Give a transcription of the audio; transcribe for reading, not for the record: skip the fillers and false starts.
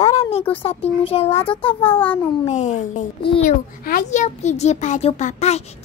Amigo sapinho gelado tava lá no meio. Aí eu pedi para o papai.